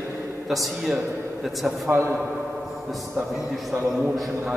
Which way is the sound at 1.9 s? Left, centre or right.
Right.